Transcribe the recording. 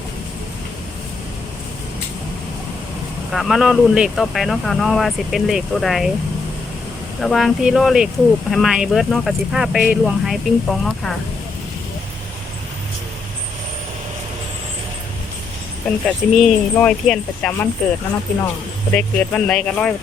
ก็มารอลุ้นเลขต่อไปเนาะค่ะเนาะว่าสิเป็นเลขตัวใด ระหว่างที่รอเลขธูปให้ใหม่เบิดเนาะก็สิพาไปล้วงไหปิงปองเนาะค่ะ เพิ่นก็สิมีรอยเทียนประจำวันเกิดเนาะพี่น้องผู้ใดเกิดวันใดก็ลอย